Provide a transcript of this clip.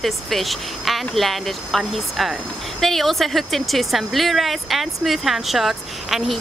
This fish and landed on his own. Then he also hooked into some blue rays and smoothhound sharks, and he